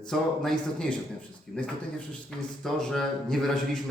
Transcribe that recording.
Co najistotniejsze w tym wszystkim? Najistotniejsze w wszystkim jest to, że nie wyraziliśmy